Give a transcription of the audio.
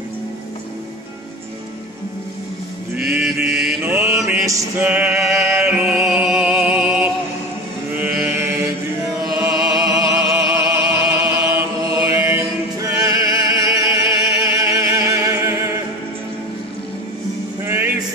Divino mistero, vediamo in te. E il